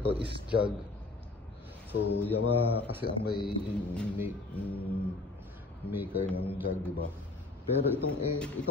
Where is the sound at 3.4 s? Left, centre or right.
Centre.